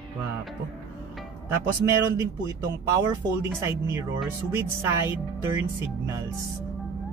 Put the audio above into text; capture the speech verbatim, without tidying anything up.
Gwapo. Tapos meron din po itong power folding side mirrors with side turn signals.